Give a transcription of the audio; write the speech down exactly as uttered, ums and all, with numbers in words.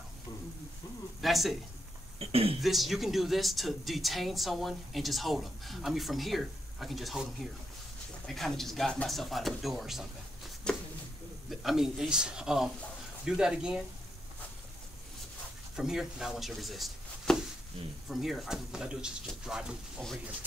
That's it. This, you can do this to detain someone and just hold them. I mean, from here, I can just hold them here and kind of just guide myself out of a door or something. I mean, it's, um, do that again. From here, now I want you to resist. Mm. From here, I, what I do is just, just drive them over here.